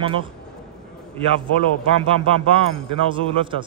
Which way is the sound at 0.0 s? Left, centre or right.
Centre.